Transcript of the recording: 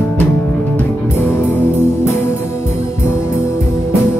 (no speech)